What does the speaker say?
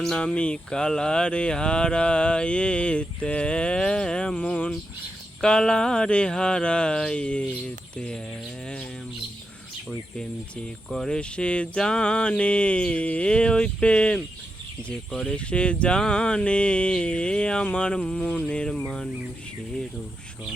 আমি কালারে হারায়ে তেমন, কালারে হারায়ে তেমন। ওই প্রেম যে করে সে জানে, ওই প্রেম যে করে সে জানে, আমার মনের মানুষের।